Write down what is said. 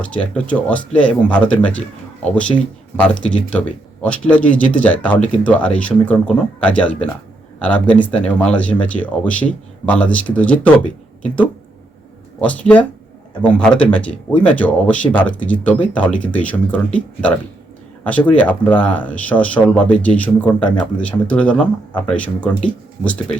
হচ্ছে, একটা হচ্ছে অস্ট্রেলিয়া এবং ভারতের ম্যাচে অবশ্যই ভারতকে জিততে হবে। অস্ট্রেলিয়া যদি জিতে যায় তাহলে কিন্তু আর এই সমীকরণ কোনো কাজে আসবে না। আর আফগানিস্তান এবং বাংলাদেশের ম্যাচে অবশ্যই বাংলাদেশকে তো জিততে হবে, কিন্তু অস্ট্রেলিয়া এবং ভারতের ম্যাচে ওই ম্যাচেও অবশ্যই ভারতকে জিততে হবে, তাহলে কিন্তু এই সমীকরণটি দাঁড়াবে। আশা করি আপনারা সহজ সরলভাবে যেই সমীকরণটা আমি আপনাদের সামনে তুলে ধরলাম, আপনারা এই সমীকরণটি বুঝতে পেরেছেন।